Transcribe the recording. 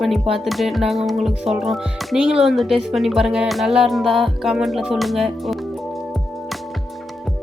பண்ணி பார்த்துட்டு நாங்கள் உங்களுக்கு சொல்கிறோம். நீங்களும் வந்து டேஸ்ட் பண்ணி பாருங்கள். நல்லா இருந்தால் கமெண்ட்டில் சொல்லுங்கள்.